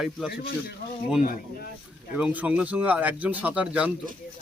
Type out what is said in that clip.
Plus হচ্ছে বন্ধু, এবং সঙ্গে সঙ্গে আর একজন সাঁতার জানতো।